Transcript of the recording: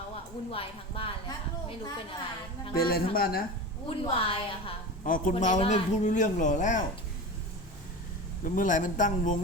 อะวุ่นวายทั้งบ้านเลยค่ะไม่รู้เป็นอะไร เป็นอะไรทั้งบ้านนะ วุ่นวายอะค่ะ อ๋อคนเมามันไม่พูดรู้เรื่องหรอกแล้ว แล้วเมื่อไหร่มันตั้งวง